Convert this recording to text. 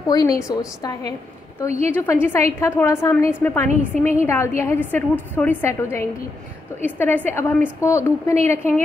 कोई नहीं सोचता है। तो ये जो फंजीसाइड था थोड़ा सा हमने इसमें पानी इसी में ही डाल दिया है, जिससे रूट्स थोड़ी सेट हो जाएंगी। तो इस तरह से अब हम इसको धूप में नहीं रखेंगे।